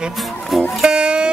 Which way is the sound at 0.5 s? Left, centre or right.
Centre.